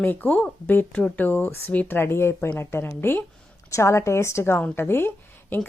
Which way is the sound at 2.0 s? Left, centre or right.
Left.